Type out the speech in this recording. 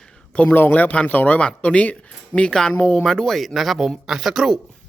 ผมลองแล้ว1,200 วัตต์ ตัวนี้มีการโมมาด้วยนะครับผมอ่ะสักครู่